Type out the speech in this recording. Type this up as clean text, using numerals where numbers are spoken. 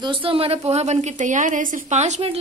दोस्तों हमारा पोहा बनके तैयार है। सिर्फ 5 मिनट।